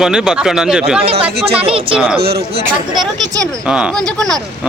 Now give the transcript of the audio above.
బతకండి అని చెప్పారు. బతుకుండని ఇచ్చిండ్రు, బతుకు తెరువుకి ఇచ్చిండ్రు, గుంజుకున్నారు.